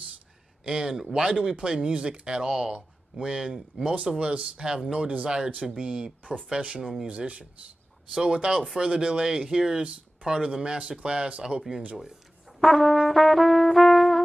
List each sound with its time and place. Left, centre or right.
0.7 s speech: centre
4.2 s speech: right
6.8 s speech: centre
7.1 s speech: right
8.1 s speech: centre
12.5 s brass instrument: centre